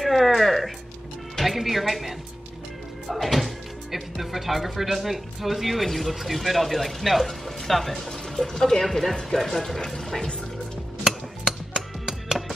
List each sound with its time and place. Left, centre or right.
0.0 s music: centre
1.4 s speech: centre
11.1 s music: centre